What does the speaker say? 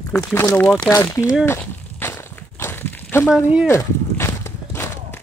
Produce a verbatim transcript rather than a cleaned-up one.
Don't you want to walk out here? Come out here.